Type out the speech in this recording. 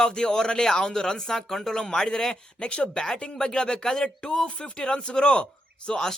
Of the over ನಲ್ಲಿ ಆ ಒಂದು ರನ್ಸ್ ನ ಕಂಟ್ರೋಲ್ ಮಾಡಿದರೆ. ನೆಕ್ಸ್ಟ್ ಬ್ಯಾಟಿಂಗ್ ಬಗ್ಗೆ ಹೇಳ್ಬೇಕಾದ್ರೆ 250 ರನ್ಸ್ ಗುರು. ಸೊ.